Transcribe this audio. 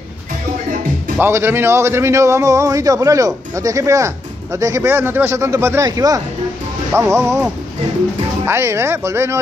Vamos que termino, vamos que termino, vamos, vamos, Hito, apuralo. No te dejes pegar, no te dejes pegar, no te vayas tanto para atrás, esquivá. Vamos, vamos, vamos. Ahí, ¿ves? Volvé de nuevo.